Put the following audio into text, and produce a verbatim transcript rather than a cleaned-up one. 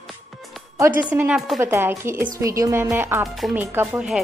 और जैसे मैंने आपको बताया कि इस वीडियो में मैं आपको मेकअप और हेयर।